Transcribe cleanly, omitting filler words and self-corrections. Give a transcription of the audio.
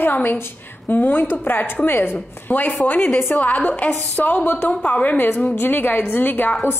Realmente muito prático mesmo. No iPhone, desse lado, é só o botão power mesmo de ligar e desligar o